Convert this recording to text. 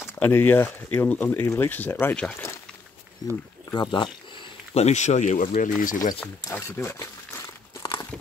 And he releases it. Right, Jack, you grab that. Let me show you a really easy way to how to do it.